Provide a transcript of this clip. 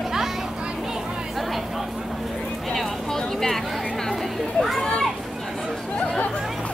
Okay. I know, I'm holding you back from your hopping.